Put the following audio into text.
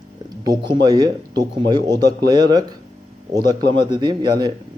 Dokumayı odaklayarak, odaklama dediğim yani.